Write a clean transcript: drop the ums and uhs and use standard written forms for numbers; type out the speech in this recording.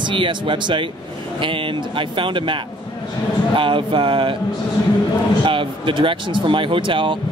CES website, and I found a map of the directions from my hotel.